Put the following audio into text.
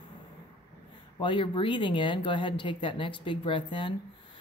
While you're breathing in, go ahead and take that next big breath in.